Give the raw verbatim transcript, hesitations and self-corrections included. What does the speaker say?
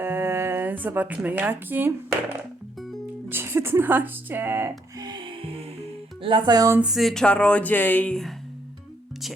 Eee, zobaczmy jaki. dziewiętnaście. Latający czarodziej.